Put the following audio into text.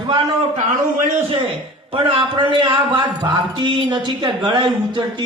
ટાણું મળ્યું છે, પણ આપણને આ વાત ભાવતી નથી કે ગળાઈ ઉતરતી.